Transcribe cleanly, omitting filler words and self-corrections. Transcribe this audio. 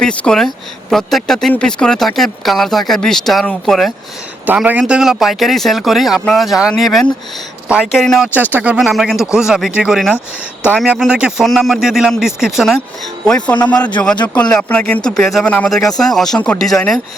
Piece করে, প্রত্যেকটা 3 piece করে থাকে, কালার থাকে 20টার উপরে। তো আমরা কিন্তু এগুলো পাইকারি সেল করি, আপনারা যারা নেবেন পাইকারি নেওয়ার চেষ্টা করবেন, আমরা কিন্তু খুচরা বিক্রি করি না। তো আমি আপনাদেরকে ফোন নাম্বার দিয়ে দিলাম ডিসক্রিপশনে, ওই ফোন নাম্বারে যোগাযোগ করলে আপনারা কিন্তু পেয়ে যাবেন আমাদের কাছে অসংখ্য ডিজাইনের।